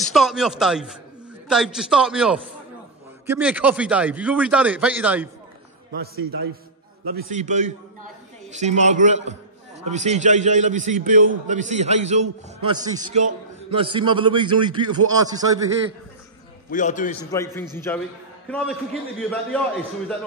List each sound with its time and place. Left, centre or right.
0.0 s a man's voice: centre
5.9 s a man's voice: right; by 15.7 s centre
16.7 s a man's voice: left
17.3 s a man's voice: centre